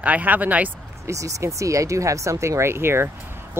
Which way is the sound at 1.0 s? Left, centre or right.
Right.